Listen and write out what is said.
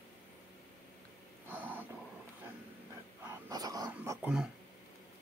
하나, 둘, 셋, 넷. 아, 나사가 맞구나.